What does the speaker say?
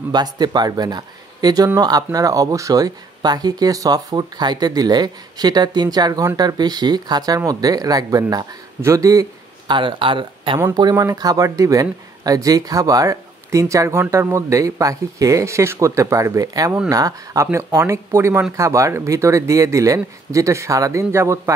বাঁচতে পারবে না। এজন্য আপনারা অবশ্যই পাখিকে সফট ফুড খাইতে দিলে সেটা 3-4 ঘন্টার বেশি খাঁচার মধ্যে রাখবেন না। যদি আর এমন পরিমাণে খাবার দিবেন যেই খাবার 3-4 ঘন্টার মধ্যেই পাখি খেয়ে শেষ করতে পারবে, এমন না আপনি অনেক পরিমাণ খাবার ভিতরে দিয়ে দিলেন যেটা সারাদিন যাবৎ।